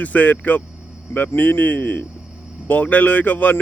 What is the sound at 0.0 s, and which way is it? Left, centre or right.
A man's voice, left.